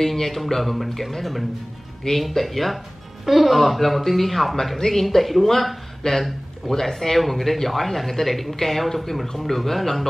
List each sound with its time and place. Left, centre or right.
0.0 s speech: centre
2.1 s speech: centre
6.0 s speech: left
6.7 s speech: centre